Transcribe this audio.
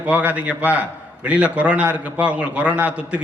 போகாதீங்கப்பா, வெளியில் கொரோனா இருக்குப்பா, உங்களுக்கு கொரோனா தொத்து.